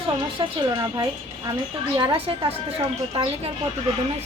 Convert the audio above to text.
সমস্যা ছিল না ভাই, আমি তো বিয়ার আশায় তার সাথে সম্পর্ক, তাহলে কি আর প্রতিবেদনে।